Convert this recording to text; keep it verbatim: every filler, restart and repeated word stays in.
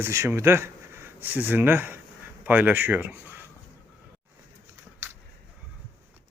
Gezişimi de sizinle paylaşıyorum.